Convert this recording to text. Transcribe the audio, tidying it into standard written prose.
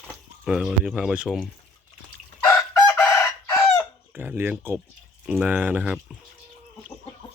วันนี้พามาชม การเลี้ยงกบนานะครับ